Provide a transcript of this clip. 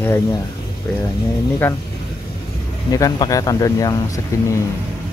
pH-nya ini kan pakai tandon yang segini.